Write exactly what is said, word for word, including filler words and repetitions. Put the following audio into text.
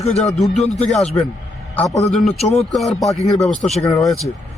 যারা দূর দূরান্ত থেকে আসবেন, আপনাদের জন্য চমৎকার পার্কিংয়ের ব্যবস্থা সেখানে রয়েছে।